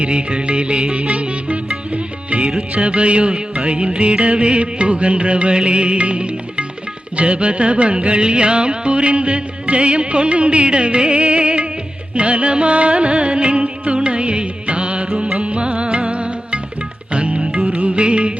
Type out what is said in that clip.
நெறிகளிலே திருச்சபையோர் பயின்றிடவே புகன்றவளே. ஜபதபங்கள் யாம் புரிந்து ஜெயம் கொண்டிடவே நலமான நின் துணையை தாரும் அம்மா. அன்புருவே.